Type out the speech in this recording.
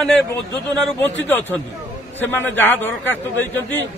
ଯୋଜନାରୁ ବଞ୍ଚିତ ଅଛନ୍ତି, ସେମାନେ ଯାହା ଦରଖାସ୍ତ ଦେଇଛନ୍ତି।